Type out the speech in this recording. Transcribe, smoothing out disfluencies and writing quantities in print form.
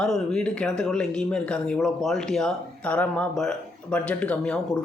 ஒரு வீடு கிணத்துக்கடவுல எங்கேயுமே இருக்காதுங்க. இவ்வளோ குவாலிட்டியாக, தரமாக, பட்ஜெட்டு கம்மியாகவும் கொடுக்க.